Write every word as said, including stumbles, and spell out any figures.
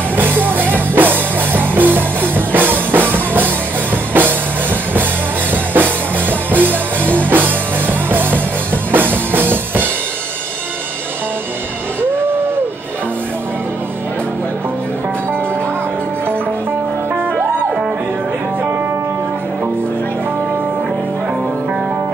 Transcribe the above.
Nickel and coke, got that Buddha too loud now. Got that Buddha too loud now.